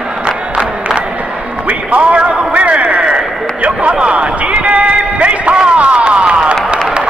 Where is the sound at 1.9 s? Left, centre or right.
Right.